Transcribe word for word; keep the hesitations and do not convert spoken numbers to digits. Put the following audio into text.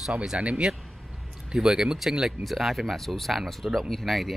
So với giá niêm yết. Thì với cái mức chênh lệch giữa hai phiên bản số sàn và số tự động như thế này thì.